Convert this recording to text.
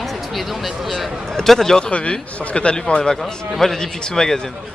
Et tous les deux on a dit. Toi t'as dit Entrevue sur ce que t'as lu pendant les vacances, et moi j'ai dit Picsou Magazine.